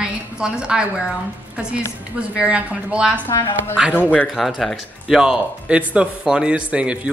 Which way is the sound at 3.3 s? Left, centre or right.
Left.